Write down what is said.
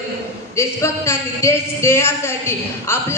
देशभक्तांनी देश ध्येयासाठी आपला.